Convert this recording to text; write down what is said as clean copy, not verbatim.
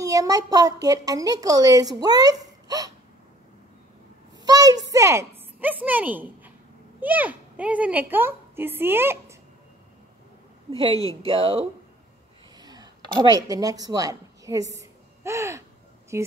In my pocket, a nickel is worth 5 cents. This many. Yeah, there's a nickel. Do you see it? There you go. All right, the next one. Here's, do you